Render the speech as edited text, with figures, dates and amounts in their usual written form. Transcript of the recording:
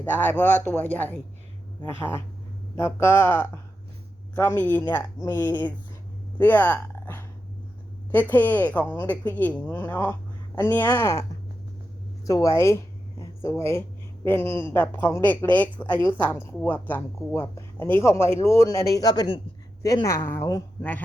ได้ เพราะว่าตัวใหญ่ นะคะ แล้วก็มีเนี่ยมี เสื้อ เท่ๆของเด็กผู้หญิงเนาะอันเนี้ย สวย สวยเป็นแบบของเด็กเล็กอายุ3 ขวบ3 ขวบ อันนี้ของวัยรุ่น อันนี้ก็เป็นเสื้อหนาวนะคะ